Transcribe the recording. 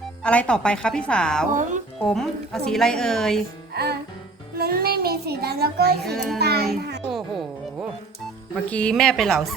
อะไรต่อไปคะพี่สาว ผม ผมเอาสีอะไรเอ่ย อ่ะมันไม่มีสีดำแล้วก็สีน้ำตาลค่ะ โอ้โห เมื่อกี้แม่ไปเหลา